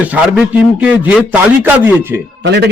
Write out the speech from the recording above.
Survey টিমকে যে তালিকা দিয়েছে, তাহলে এটা।